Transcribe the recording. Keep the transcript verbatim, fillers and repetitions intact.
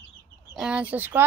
And subscribe.